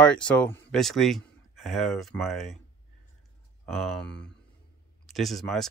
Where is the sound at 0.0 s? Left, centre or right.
Centre.